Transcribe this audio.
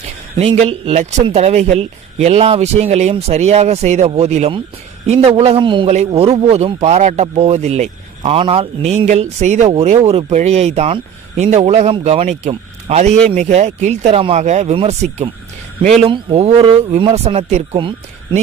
நீங்கள் லட்சம் தடவைகள் எல்லா விஷயங்களையும் சரியாக செய்த போதிலும் இந்த உலகம் உங்களை ஒருபோதும் பாராட்டப் போவதில்லை. ஆனால் நீங்கள் செய்த ஒரே ஒரு பிழையை தான் இந்த உலகம் கவனிக்கும். அதையே மிக கீழ்த்தரமாக விமர்சிக்கும். மேலும் ஒவ்வொரு விமர்சனத்திற்கும்.